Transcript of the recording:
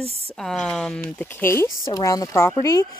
The case around the property.